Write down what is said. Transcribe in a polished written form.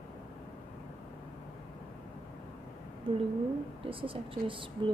Blue. This is actually blue.